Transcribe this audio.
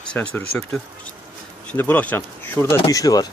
Sensörü söktü. Şimdi Burakcan, şurada dişli var.